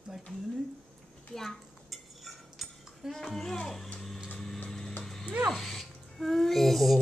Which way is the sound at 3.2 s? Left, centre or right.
Centre.